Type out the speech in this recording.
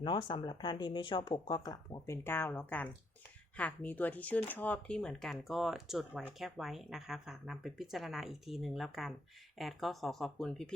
เนาะสำหรับท่านที่ไม่ชอบ6ก็กลับหัวเป็น 9 แล้วกัน หากมีตัวที่ชื่นชอบที่เหมือนกันก็จดไว้แคปไว้นะคะ ฝากนำไปพิจารณาอีกทีหนึ่งแล้วกัน แอดก็ขอขอบคุณพี่ๆ